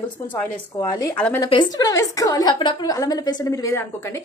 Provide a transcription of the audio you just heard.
Spoons oil వేసుకోవాలి. అల్లం వెల్లుల్లి పేస్ట్ కూడా వేసుకోవాలి. అప్పుడప్పుడు అల్లం వెల్లుల్లి పేస్ట్ అంటే మీరు వేరే అనుకోకండి.